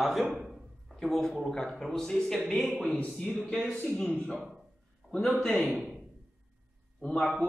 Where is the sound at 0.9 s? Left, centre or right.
Centre.